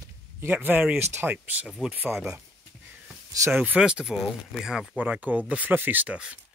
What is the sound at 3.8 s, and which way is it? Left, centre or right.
Speech, centre.